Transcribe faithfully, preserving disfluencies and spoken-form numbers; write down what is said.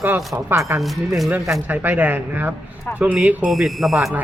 ก็ขอฝากกันนิดนึงเรื่องการใช้ป้ายแดงนะครับ ค่ะ ช่วงนี้โควิดระบาดหนัก